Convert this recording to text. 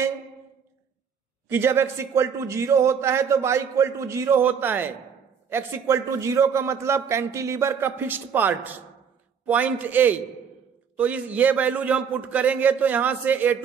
कि जब x equal to 0 होता है तो y equal to 0 होता है। X equal to 0 का मतलब कैंटिलीवर का fixed part point A। तो ये वैल्यू जो हम पुट करेंगे तो यहां से a2।